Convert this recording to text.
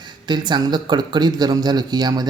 तेल चांगलं कडकडीत गरम झालं की यामध्ये.